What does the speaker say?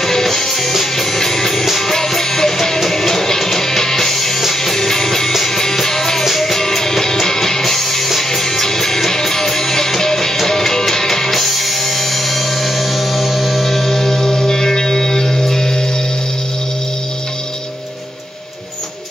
(no speech)